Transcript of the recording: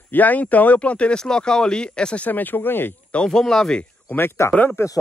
E aí então eu plantei nesse local ali essa semente que eu ganhei. Então vamos lá ver como é que tá. Lembrando, pessoal,